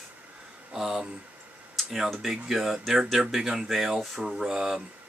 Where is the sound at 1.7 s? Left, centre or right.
Centre.